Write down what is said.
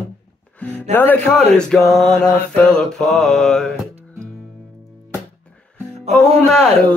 Now that Carter's gone, I fell apart. Oh, Madeline.